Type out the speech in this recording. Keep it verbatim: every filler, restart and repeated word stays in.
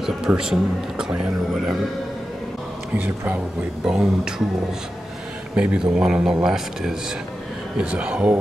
The person, the clan, or whatever. These are probably bone tools. Maybe the one on the left is is a hoe.